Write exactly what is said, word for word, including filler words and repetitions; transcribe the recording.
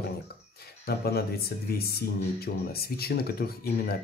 Нам понадобится две синие темные свечи, на которых именно.